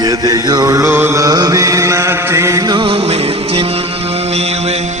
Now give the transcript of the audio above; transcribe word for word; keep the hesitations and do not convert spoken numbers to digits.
ಎದೆಯೊಳೊಲವಿನ ಚಿಲುಮೆ ಚಿನ್ನಿವೆ.